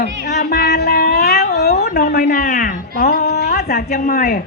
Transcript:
มาแล้ว โอ้ น้องน้อยนา ป๋อ จากเจียงใหม่